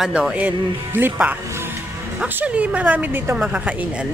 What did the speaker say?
In Lipa. Actually, marami dito makakainan.